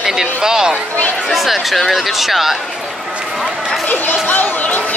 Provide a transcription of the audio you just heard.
And didn't fall. This is actually a really good shot.